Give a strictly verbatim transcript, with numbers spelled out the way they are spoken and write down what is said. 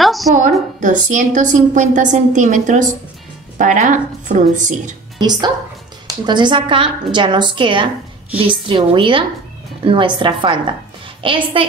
Por doscientos cincuenta centímetros para fruncir. ¿Listo? Entonces acá ya nos queda distribuida nuestra falda. Este